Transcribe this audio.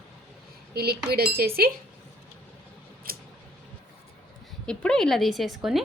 ఈ లిక్విడ్ వచ్చేసి ఇప్పుడు ఇలా తీసేసుకొని.